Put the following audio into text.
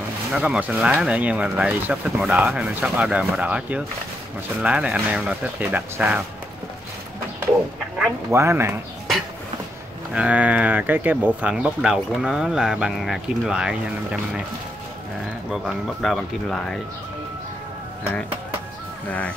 Nó có màu xanh lá nữa nhưng mà lại shop thích màu đỏ nên shop order màu đỏ trước. Màu xanh lá này anh em nào thích thì đặt sau. Quá nặng. Cái bộ phận bóc đầu của nó là bằng kim loại nha 500 anh em. Bộ phận bóc đầu bằng kim loại. Đấy. Rồi.